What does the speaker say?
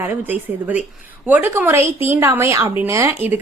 விஜய் சேதுபதி. ஒடுக்குமுறை, தீண்டாமை அப்படின்னு இதுக்கு.